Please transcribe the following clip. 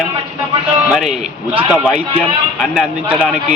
మరి ఉచిత వైద్యం అన్ని అందించడానికి.